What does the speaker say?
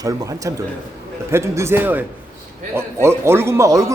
젊어, 한참 젊어. 배 좀 넣으세요. 예. 얼굴만 얼굴.